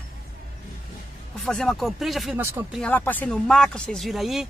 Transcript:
Vou fazer uma comprinha, já fiz umas comprinhas lá, passei no Makro, vocês viram aí.